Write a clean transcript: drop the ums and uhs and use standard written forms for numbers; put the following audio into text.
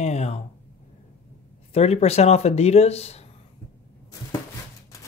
30% off Adidas.